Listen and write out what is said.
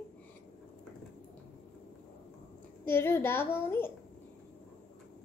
Did you dab on it?